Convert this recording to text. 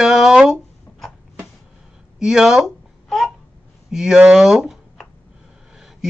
Yo. Yo. Yo.